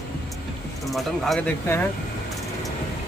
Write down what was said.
तो मटन खा के देखते हैं।